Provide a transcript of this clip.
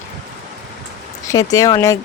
খেতে অনেক।